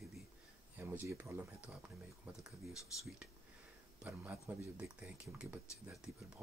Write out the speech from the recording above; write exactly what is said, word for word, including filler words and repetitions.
दी, या मुझे ये प्रॉब्लम है तो आपने मेरे को मदद कर दी, सो स्वीट। परमात्मा भी जब देखते हैं कि उनके बच्चे धरती पर बहुत।